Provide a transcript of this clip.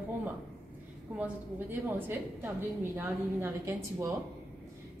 Roma. Kouma zot trouve devan zot, tab de nwi la, li vinn avek enn tirwar.